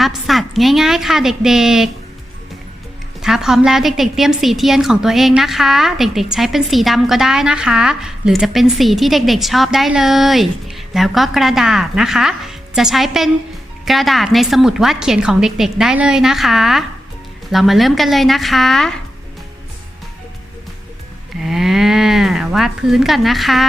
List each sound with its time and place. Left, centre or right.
0.0 s a woman's voice: centre
3.2 s a woman's voice: centre
21.5 s a woman's voice: centre